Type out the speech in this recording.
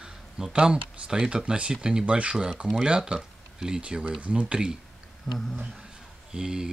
Но там стоит относительно небольшой аккумулятор литиевый внутри. И